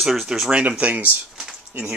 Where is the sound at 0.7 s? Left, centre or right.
Right.